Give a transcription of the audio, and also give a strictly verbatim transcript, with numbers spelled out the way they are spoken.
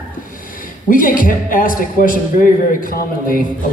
We get asked a question very, very commonly.